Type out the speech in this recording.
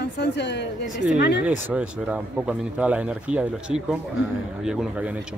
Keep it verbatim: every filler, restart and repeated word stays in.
Cansancio de, de, de semana. Sí, eso, eso, era un poco administrar las energías de los chicos. Eh, había algunos que habían hecho